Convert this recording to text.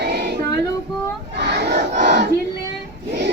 ತಾಲೂಕು, ಜಿಲ್ಲೆ.